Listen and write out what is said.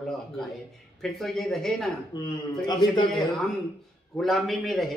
का है, फिर तो ये रहे ना, तो इसलिए हम गुलामी में रहे।